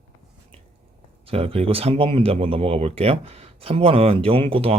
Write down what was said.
자, 그리고 3번 문제 한번 넘어가 볼게요. 3번은 영훈고등학교.